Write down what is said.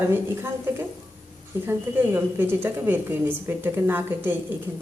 আমি এখান থেকে আমি পেটিটাকে বের করে নিয়েছি, পেটটাকে না কেটে এইখান।